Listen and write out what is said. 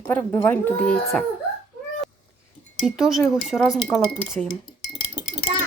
Тепер вбиваємо туди яйце. І теж його все разом калапуцяємо.